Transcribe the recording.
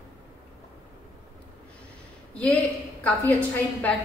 ये काफ़ी अच्छा इम्पैक्ट।